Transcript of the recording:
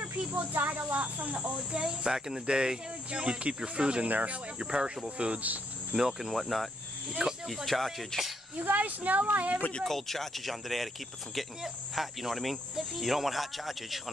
People died a lot from the old days. Back in the day, you'd keep your food in there, your perishable foods, milk and whatnot. You sausage. You guys know why You put your cold sausage under there to keep it from getting hot, you know what I mean? You don't want hot sausage on